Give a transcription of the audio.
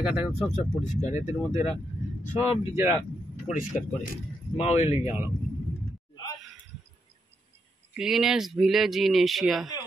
জায়গাটা সব সব পরিষ্কার, এদের মধ্যে এরা সব নিজেরা পরিষ্কার করে। মাওয়েলিংলং। Cleanest village in Asia.